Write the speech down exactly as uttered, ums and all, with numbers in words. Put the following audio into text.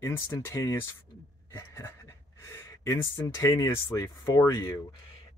instantaneous, instantaneously for you.